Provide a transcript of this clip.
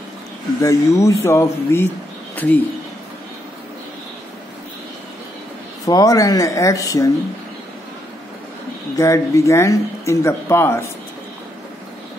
The use of V3 for an action that began in the past.